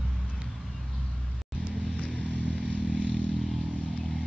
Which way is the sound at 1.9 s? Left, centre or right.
Left.